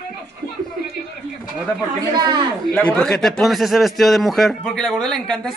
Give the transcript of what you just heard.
Gorda, ¿por qué me ¿Y por qué te pones ese vestido de mujer? Porque la gorda le encanta.